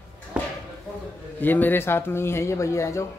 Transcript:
ये मेरे साथ में ही है, ये भैया है जो।